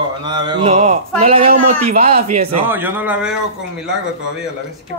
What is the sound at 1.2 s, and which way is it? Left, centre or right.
Speech, centre.